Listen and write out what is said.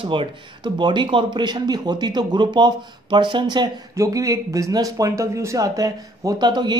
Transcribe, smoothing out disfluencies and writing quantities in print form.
Word. तो body corporation भी होती तो group of persons है जो कि एक business point of view से आता है, होता तो ये।